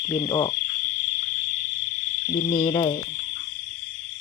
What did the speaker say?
บินออก บินหนีได้